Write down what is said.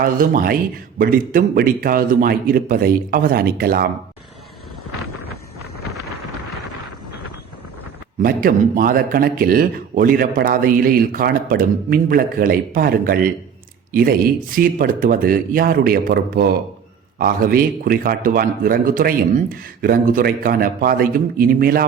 அதுமாய் வெடித்தும் வெடிக்காததுமாய் இருப்பதை அவதானிக்கலாம். மற்றும் மாதக்கணக்கில் ஒளிரப்படாத நிலையில் காணப்படும் மின்விளக்குகளை பாருங்கள். இதை சீர்படுத்துவது யாருடைய பொறுப்போ? ஆகவே குறிகாட்டுவான் இறங்குதுறையும் இறங்குதுறைக்கான பாதையும் இனிமேலா.